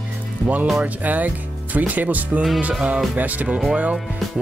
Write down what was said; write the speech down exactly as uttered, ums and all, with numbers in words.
One large egg, three tablespoons of vegetable oil,